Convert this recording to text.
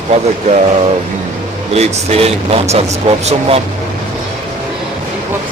Patika Rītas Strieņa koncerts kopsumā.